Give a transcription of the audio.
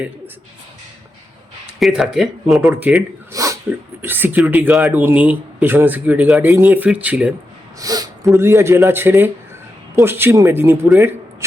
থাকে মোটরকেড, security guard, উনি পেছনে সিকিউরিটি গার্ড, এই নিয়ে ফিরছিলেন পুরুলিয়া জেলা ছেড়ে পশ্চিম মেদিনীপুরের।